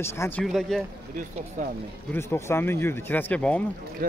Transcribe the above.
Qancha yurdi, aka? 190 ming. 190 ming yurdi. Краска bormi?